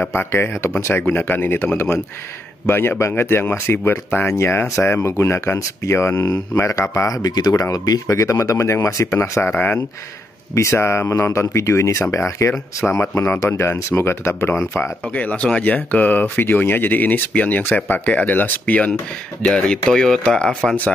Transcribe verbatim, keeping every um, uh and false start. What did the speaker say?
Pakai ataupun saya gunakan ini teman-teman. Banyak banget yang masih bertanya saya menggunakan spion merek apa, begitu kurang lebih. Bagi teman-teman yang masih penasaran, bisa menonton video ini sampai akhir. Selamat menonton dan semoga tetap bermanfaat. Oke, langsung aja ke videonya. Jadi ini spion yang saya pakai adalah spion dari Toyota Avanza.